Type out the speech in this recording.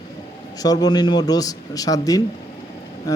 সর্বনিম্ন ডোজ 7 দিন।